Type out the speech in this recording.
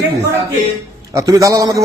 আর তুমি দালাল আমাকে।